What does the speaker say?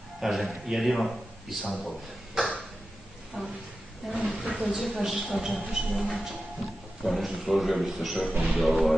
Kažem, jedino i samo pobjeda. Hvala. Evo, takođe kažeš šta očekuješ od ovog meča. Pa ništa, složio bi se sa šefom da.